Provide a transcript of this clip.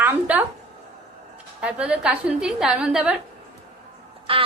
আমটা, তারপরে কাসুন্দি, তার মধ্যে আবার।